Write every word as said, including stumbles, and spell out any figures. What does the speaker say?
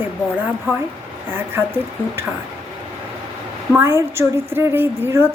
বরাভয়, এক হাতে কুঠার। মায়ের চরিত্রের এই দৃঢ়।